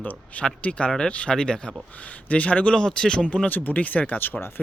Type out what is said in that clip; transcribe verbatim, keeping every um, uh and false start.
সাতটি কালারের শাড়ি দেখাবো, যে শাড়িগুলো হচ্ছে সম্পূর্ণ হচ্ছে বুটিক্সের কাজ করা।